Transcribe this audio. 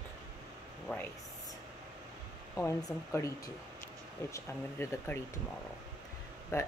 Rice. Oh, and some curry too, which I'm gonna do the curry tomorrow. But